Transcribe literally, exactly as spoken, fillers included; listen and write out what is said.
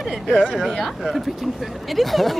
Yeah, yeah, yeah. Could be converted. It is.